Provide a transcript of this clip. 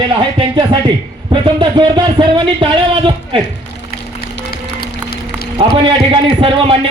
आहे त्यांच्यासाठी प्रथमतः जोरदार सर्वांनी टाळ्या वाजवत आहेत. आपण या ठिकाणी सर्व मान्य.